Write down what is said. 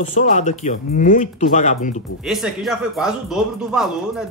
Solado aqui, ó. Muito vagabundo, pô. Esse aqui já foi quase o dobro do valor, né,